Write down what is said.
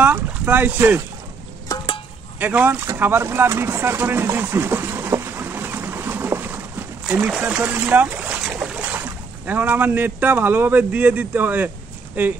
প্রায় শেষ। এখন খাবারগুলা মিক্সার করে নিতেছি। এই মিক্সার করে দিলাম। এখন আমার নেটটা ভালোভাবে দিয়ে দিতে হয়। এই।